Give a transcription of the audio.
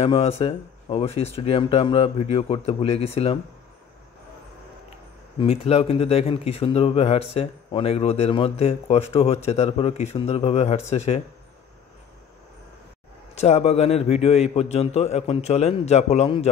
আছে। অবশ্যই স্টেডিয়ামটা আমরা ভিডিও করতে ভুলে গেছিলাম। মিথিলাও কিন্তু দেখেন কি সুন্দরভাবে হাঁটছে, অনেক রোদের মধ্যে কষ্ট হচ্ছে, তারপরেও কি সুন্দরভাবে হাঁটছে সে। চা বাগানের ভিডিও এই পর্যন্ত। এখন চলেন জাফলং।